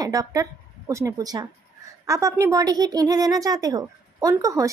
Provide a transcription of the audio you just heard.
Doctor? उसने पूछा। आप अपनी बॉडी हीट इन्हें देना चाहते हो? उनको होश।